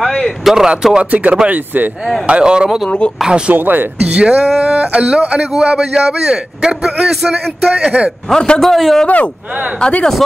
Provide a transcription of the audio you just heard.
Daraato waa ti Garbaciise ay ooramadu nagu xasuuqdaye. Yaa allo, anigu waaba yaabaye, Garbaciisana intay ahayd? Horta gooyoobow adiga.